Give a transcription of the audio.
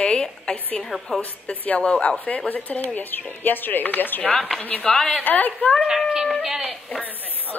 I seen her post this yellow outfit. Was it today or yesterday? Yesterday. It was yesterday. Yeah, and you got it. And I got it. Kat came to get it. Where is it? Oh.